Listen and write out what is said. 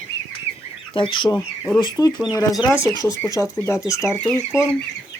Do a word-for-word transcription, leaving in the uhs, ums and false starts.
Так що ростуть вони раз-раз, якщо спочатку дати стартовий корм.